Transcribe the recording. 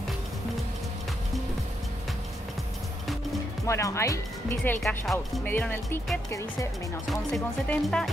Bueno, ahí dice el cash out. Me dieron el ticket que dice menos 11,70.